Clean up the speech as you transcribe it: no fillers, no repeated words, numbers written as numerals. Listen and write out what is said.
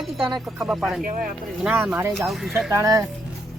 તને ખબર પડે. ના, મારે જવું પૂછે તાણે.